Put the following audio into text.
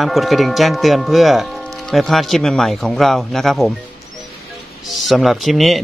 กดกระดิ่งแจ้งเตือนเพื่อไม่พลาดคลิปใหม่ๆของเรานะครับผม สำหรับคลิปนี้